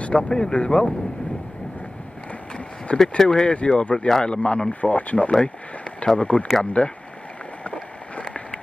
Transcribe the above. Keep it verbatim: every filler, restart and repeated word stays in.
Stop here as well. It's a bit too hazy over at the Isle of Man, unfortunately, to have a good gander.